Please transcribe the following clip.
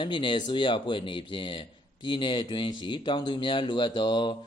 မ်းပြည်နယ်အစိုးရအဖွဲ့အနေဖြင့် ပြည်နယ်အတွင်းရှိတောင်သူများလိုအပ်သော